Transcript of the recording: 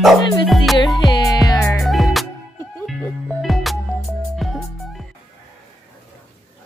Let me see your hair.